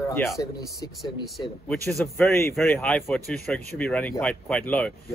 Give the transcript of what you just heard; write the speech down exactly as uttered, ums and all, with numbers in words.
Around Yeah. seventy-six, seventy-seven. Which is a very, very high for a two-stroke. You should be running Yeah. quite, quite low.